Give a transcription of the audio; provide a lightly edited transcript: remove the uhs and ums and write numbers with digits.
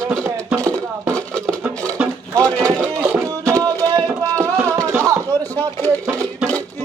হরে নিষ্ঠুর বেঈমান, তোর সাথে।